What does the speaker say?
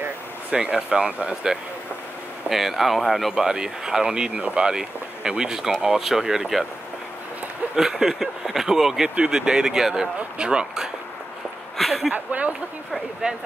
Saying F Valentine's Day. And I don't have nobody, I don't need nobody, and we just gonna all chill here together. We'll get through the day together, drunk. When I was looking for events,